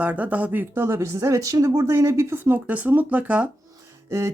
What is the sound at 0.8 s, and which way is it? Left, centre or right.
Speech, right.